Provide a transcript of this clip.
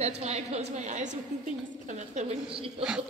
That's why I close my eyes when things come at the windshield.